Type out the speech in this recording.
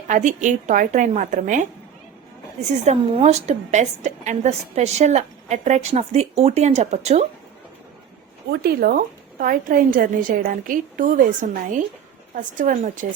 అది ఈ toy train మాత్రమే. This is the most best and the special attraction of the Ooty అని చెప్పొచ్చు. ఊటీలో toy train journey చేయడానికి టూ వేస్ ఉన్నాయి. ఫస్ట్ వన్ వచ్చేసి.